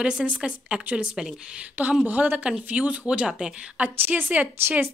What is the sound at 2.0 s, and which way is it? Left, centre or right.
A woman's voice, right.